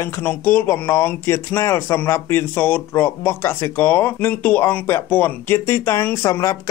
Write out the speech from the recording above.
ក្នុងគោលបំណងជាថ្នាលសម្រាប់រៀនសូត្ររបស់កសិករនិងតួអង្គពាក់ព័ន្ធ ជាទីតាំងសម្រាប់។